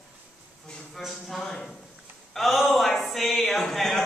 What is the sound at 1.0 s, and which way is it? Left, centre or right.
Speech, centre.